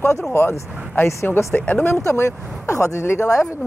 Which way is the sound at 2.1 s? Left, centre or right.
Left.